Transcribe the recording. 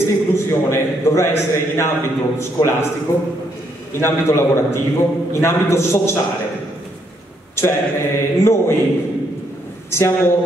Questa inclusione dovrà essere in ambito scolastico, in ambito lavorativo, in ambito sociale. Cioè noi siamo